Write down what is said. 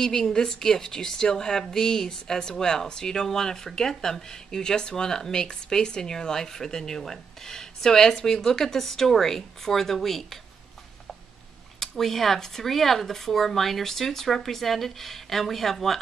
Receiving this gift, you still have these as well. So you don't want to forget them. You just want to make space in your life for the new one. So as we look at the story for the week, we have 3 out of the 4 minor suits represented, and we have